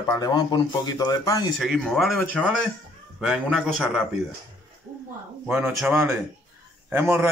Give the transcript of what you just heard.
Pan. Le vamos a poner un poquito de pan y seguimos, ¿vale, chavales? Ven, una cosa rápida. Bueno, chavales, hemos